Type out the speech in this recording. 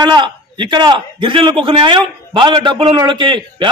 ఇక్కడ గిరిజనులకు ఒక న్యాయం, బాగా డబ్బులు ఉన్న వాళ్ళకి.